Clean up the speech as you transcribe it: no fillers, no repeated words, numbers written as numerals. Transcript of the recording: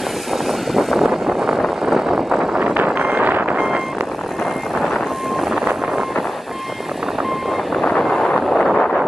(no speech)